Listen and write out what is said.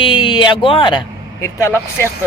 E agora, ele tá lá consertando.